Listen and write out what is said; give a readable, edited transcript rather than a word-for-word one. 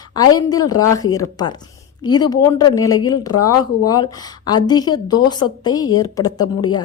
ஐந்தில் ராகு இருப்பார். இது போன்ற நிலையில் ராகுவால் அதிக தோஷத்தை ஏற்படுத்த முடியாது.